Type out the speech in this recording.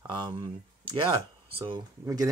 Yeah, so let me get